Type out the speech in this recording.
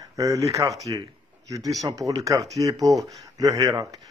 Les quartiers. Je descends pour le quartier, pour le Hirak.